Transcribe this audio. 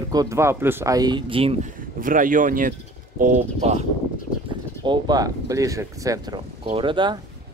Код 2+1 в районе Оба. Оба ближе к центру города.